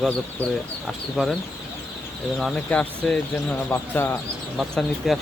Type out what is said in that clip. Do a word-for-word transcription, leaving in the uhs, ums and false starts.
যোগাযোগ করে আসতে পারেন। এই জন্য অনেকে আসছে, এর জন্য বাচ্চা বাচ্চা নিতে।